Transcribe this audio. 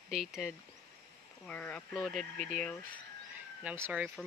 Dated or uploaded videos, and I'm sorry for